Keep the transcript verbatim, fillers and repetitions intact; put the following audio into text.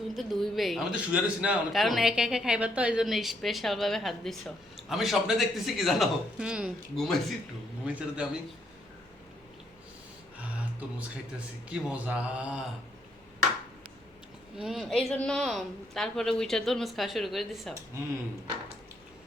তুমি তো ধুইবেই। আমি তো শুয়ে রয়েছি না অনেকক্ষণ। কারণ একা একা খাইবা তো, এই জন্য স্পেশাল ভাবে হাত দিছ। আমি স্বপ্নে দেখতেছি কি জানো? হুম। ঘুমাইছি একটু, ঘুমাইছি আমি আহ, তরমুজ খাইতেছি, কি মজা। হুম, এই জন্য তারপরে উইটা তরমুজ খাওয়া শুরু করে দিছ। হুম।